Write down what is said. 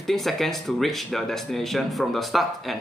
15 seconds to reach the destination from the start and